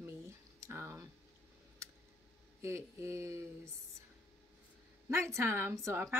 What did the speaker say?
Me. It is nighttime, so I